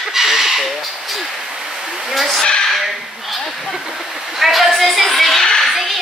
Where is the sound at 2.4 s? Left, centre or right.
Left.